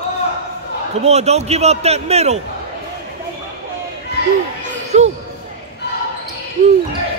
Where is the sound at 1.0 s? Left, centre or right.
Right.